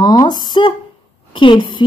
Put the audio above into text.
Qu'il.